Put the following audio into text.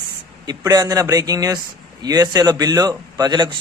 ఇప్పుడే అందిన breaking news, యుఎస్ఏలో bill ప్రజలకు.